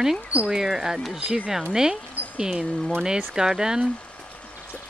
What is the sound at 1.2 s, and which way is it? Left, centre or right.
Speech, right.